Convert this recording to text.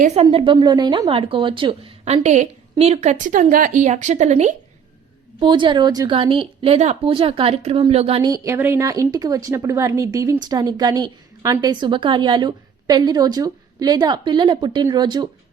ఏ సందర్భంలోనైనా వాడుకోవచ్చు. అంటే మీరు ఖచ్చితంగా ఈ అక్షతలని పూజ రోజు కానీ లేదా పూజా కార్యక్రమంలో కానీ ఎవరైనా ఇంటికి వచ్చినప్పుడు వారిని దీవించడానికి కానీ, అంటే శుభకార్యాలు, పెళ్లి రోజు లేదా పిల్లల పుట్టినరోజు,